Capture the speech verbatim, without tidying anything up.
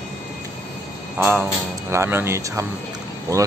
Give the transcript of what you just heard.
아, 라면이 참 오늘.